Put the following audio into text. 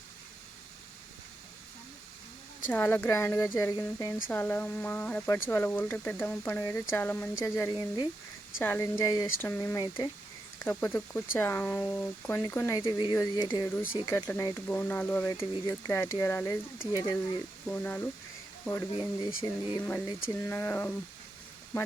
చాలా గ్రాండ్గా జరిగింది ఫ్రెండ్స్. అలా మా ఆడపడుచు వాళ్ళ ఊళ్ళో పెద్దమ్మ పండుగ అయితే చాలా మంచిగా జరిగింది. చాలా ఎంజాయ్ చేసినాం మేమైతే. కాకపోతే కొన్ని కొన్ని అయితే వీడియో తీయలేడు. చీకట్ల నైట్ బోనాలు అవి అయితే వీడియో క్లారిటీగా రాలేదు, తీయలేదు. బోనాలు ఓడి బియ్యం చేసింది. మళ్ళీ చిన్నగా. మా.